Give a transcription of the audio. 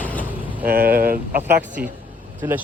Atrakcji tyle.